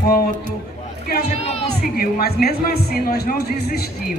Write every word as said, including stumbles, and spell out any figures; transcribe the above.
Voto, que a gente não conseguiu, mas mesmo assim nós não desistimos.